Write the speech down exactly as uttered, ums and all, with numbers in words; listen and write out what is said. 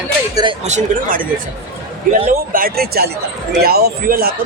ಈ ಥರ ಮಷಿನ್ಗಳನ್ನು ಮಾಡಿದ್ದೀವಿ ಸರ್. ಇವೆಲ್ಲವೂ ಬ್ಯಾಟ್ರಿ ಚಾಲಿತ. ನಿಮ್ಗೆ ಯಾವ ಫ್ಯೂಯಲ್ ಹಾಕೋದು.